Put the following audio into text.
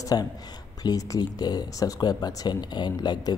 Time, please click the subscribe button and like the